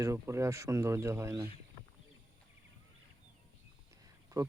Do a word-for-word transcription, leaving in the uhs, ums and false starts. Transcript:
এর উপরে আর সৌন্দর্য হয় না।